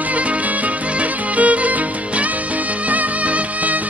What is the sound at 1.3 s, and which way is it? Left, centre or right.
Music, right.